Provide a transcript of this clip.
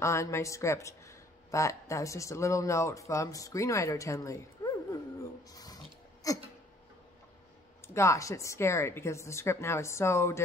On my script, but that was just a little note from screenwriter Tenley. Gosh, it's scary because the script now is so